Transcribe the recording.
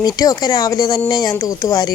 മുറ്റമൊക്കെ രാവിലെ തന്നെ ഞാൻ തൂത്തുവാരി.